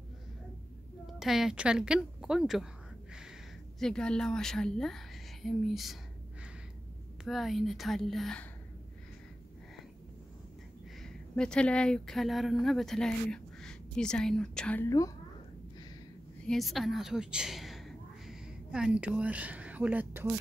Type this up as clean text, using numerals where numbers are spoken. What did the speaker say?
ይታያችኋል። ግን ቆንጆ እዚህ ጋር ላዋሽ አለ፣ ሸሚዝ በአይነት አለ። በተለያዩ color እና በተለያዩ ዲዛይኖች አሉ። የህፃናቶች 1 ወር 2 ወር።